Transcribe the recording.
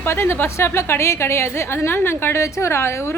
பார்த்தா இந்த பஸ் ஸ்டாப்பில் கடையே கிடையாது. அதனால நாங்கள் கடை வச்சு ஒரு